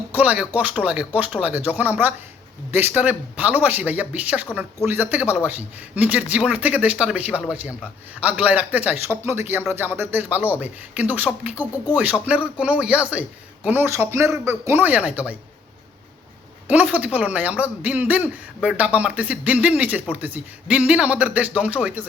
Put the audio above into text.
দুঃখ লাগে, কষ্ট লাগে, কষ্ট লাগে যখন আমরা দেশটারে ভালোবাসি ভাইয়া, বিশ্বাস করেন কলিজার থেকে ভালোবাসি, নিজের জীবনের থেকে দেশটারে বেশি ভালোবাসি আমরা, আগলায় রাখতে চাই, স্বপ্ন দেখি আমরা যে আমাদের দেশ ভালো হবে, কিন্তু সব কি কই স্বপ্নের কোনো ইয়ে আছে? কোনো স্বপ্নের কোনো ইয়ে নাই তো ভাই, কোনো প্রতিফলন নাই। আমরা দিন দিন ডাব্বা মারতেছি, দিন দিন নিচে পড়তেছি, দিন দিন আমাদের দেশ ধ্বংস হইতেছে।